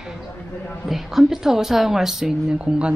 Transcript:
네, 컴퓨터 사용할 수 있는 공간.